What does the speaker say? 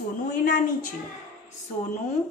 સોનુ એ નાની છે. સોનુ.